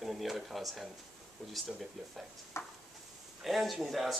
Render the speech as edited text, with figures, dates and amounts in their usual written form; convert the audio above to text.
and the other cause hadn't? Would you still get the effect? And you need to ask